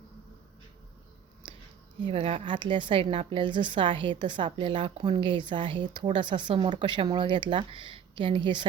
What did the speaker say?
हे बघा, आतल्या साईडनं आपल्याला जसं आहे तसं आपल्याला आखून घ्यायचं आहे. थोडासा समोर कशामुळं घेतला की आणि हे.